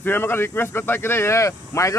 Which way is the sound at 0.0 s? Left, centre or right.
Left.